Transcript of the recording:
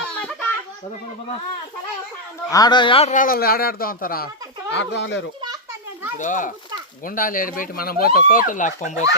ఆడ ఏడ రాడాలి, ఆడ ఆడదాం అంటారా? ఆడదాం లేరు. ఇప్పుడు గుండాలు ఏడు పెట్టి మనం పోతే కోతులు లాక్కొని పోతే.